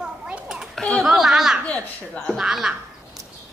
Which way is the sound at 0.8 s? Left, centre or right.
Centre.